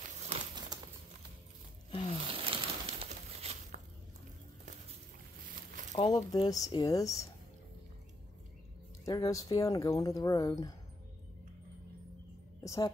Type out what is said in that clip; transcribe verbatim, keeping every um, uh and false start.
Oh. All of this is, there goes Fiona going to the road. This happened.